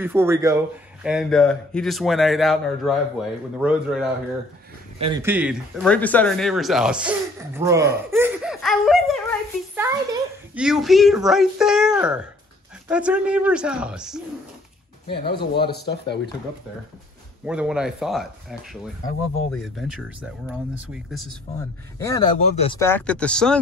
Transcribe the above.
Before we go, and he just went right out in our driveway when the road's right out here, and he peed right beside our neighbor's house. Bruh. I wasn't right beside it. You peed right there. That's our neighbor's house. Man, that was a lot of stuff that we took up there. More than what I thought, actually. I love all the adventures that we're on this week. This is fun. And I love this fact that the sun